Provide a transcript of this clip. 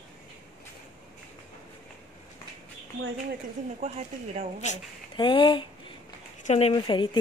10 xong rồi tự dưng nó có 24 ở đầu vậy. Thế cho nên mới phải đi tìm.